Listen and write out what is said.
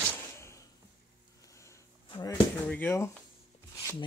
All right, here we go.